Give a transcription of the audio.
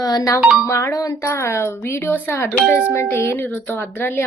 ನಾವು ಮಾಡೋವಂಥ videos advertisement ಏನಿರುತ್ತೋ ಅದರಲ್ಲಿ.